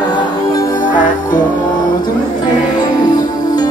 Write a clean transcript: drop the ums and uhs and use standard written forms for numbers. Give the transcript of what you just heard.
A cor do tempo.